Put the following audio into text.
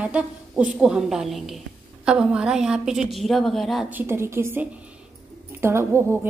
था उसको हम डालेंगे। अब हमारा यहाँ पे जो जीरा वगैरह अच्छी तरीके से वो हो गया।